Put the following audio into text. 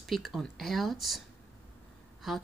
Speak on health, how.